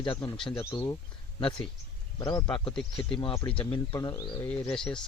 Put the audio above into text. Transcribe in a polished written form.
જાતનું નુકસાન જતું નથી, બરાબર. પ્રાકૃતિક ખેતીમાં આપણી જમીન પણ એ રહેશે.